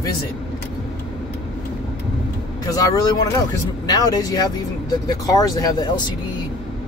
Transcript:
Visit. Because I really want to know. Because nowadays you have even the cars that have the LCD.